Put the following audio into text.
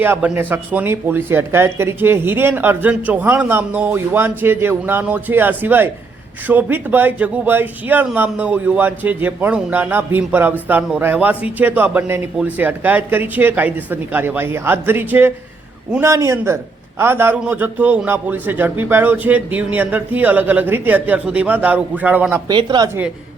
આ બંને શખ્સોની પોલીસે અટકાયત કરી છે. હિરેન અર્જન ચૌહાણ નામનો યુવાન છે, જે ઉનાનો છે. આ સિવાય શોભિતભાઈ જગુભાઈ શિયાળ નામનો યુવાન છે, જે પણ ઉનાના ભીમપરા વિસ્તારનો રહેવાસી છે. તો આ બંનેની પોલીસે અટકાયત કરી છે, કાયદેસરની કાર્યવાહી હાથ ધરી છે. ઉનાની અંદર આ દારૂનો જથ્થો ઉના પોલીસે ઝડપી પાડ્યો છે. દીવની અંદરથી અલગ અલગ રીતે અત્યાર સુધીમાં દારૂ ઘુસાડવાના પેતરા છે.